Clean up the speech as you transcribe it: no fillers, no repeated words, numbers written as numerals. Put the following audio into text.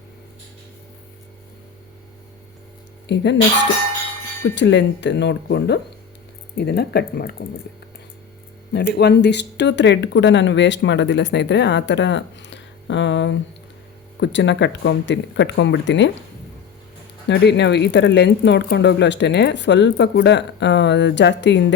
ಈಗ ನೆಕ್ಸ್ಟ್ ಕುಚ್ಚು ಲೆಂತ್ ನೋಡಿಕೊಂಡು ಇದನ್ನು ಕಟ್ ಮಾಡ್ಕೊಂಬಿಡ್ಬೇಕು. ನೋಡಿ, ಒಂದಿಷ್ಟು ಥ್ರೆಡ್ ಕೂಡ ನಾನು ವೇಸ್ಟ್ ಮಾಡೋದಿಲ್ಲ ಸ್ನೇಹಿತರೆ, ಆ ಥರ ಕುಚ್ಚನ್ನು ಕಟ್ಕೊಂಬಿಡ್ತೀನಿ. ನೋಡಿ, ನಾವು ಈ ಥರ ಲೆಂತ್ ನೋಡ್ಕೊಂಡೋಗ್ಲೂ ಅಷ್ಟೇ, ಸ್ವಲ್ಪ ಕೂಡ ಜಾಸ್ತಿ ಹಿಂದೆ.